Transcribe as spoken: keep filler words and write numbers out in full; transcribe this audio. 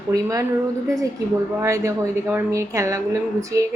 পরিমাণ রোদ উঠেছে কি বলবো। আর দেখো, এদিকে আমার মেয়ের খেলনাগুলো আমি গুছিয়ে।